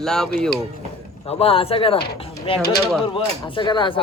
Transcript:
Love you. बाबा, असं करा, असं करा, असं.